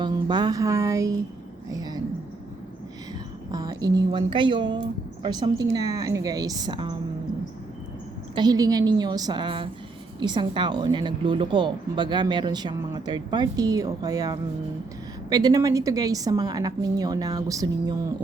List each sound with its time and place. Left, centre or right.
0.0 s speech: centre
1.7 s a sound: centre
3.5 s a woman's voice: centre
8.4 s a woman's voice: centre